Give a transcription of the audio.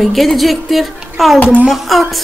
Gelecektir. Aldım mı at.